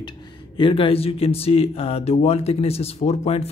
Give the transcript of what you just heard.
Here guys, you can see the wall thickness is 4.5.